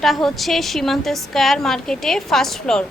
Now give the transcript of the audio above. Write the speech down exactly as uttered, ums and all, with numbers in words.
হচ্ছে সীমান্ত স্কয়ার মার্কেটে ফার্স্ট ফ্লোর।